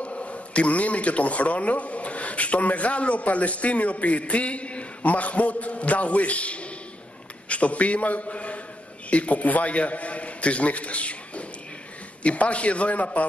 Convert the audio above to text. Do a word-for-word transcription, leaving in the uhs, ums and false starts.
Τη μνήμη και τον χρόνο στον μεγάλο Παλαιστίνιο ποιητή Μαχμούτ Νταρουίς, στο ποίημα «Η κουκουβάγια της νύχτας». Υπάρχει εδώ ένα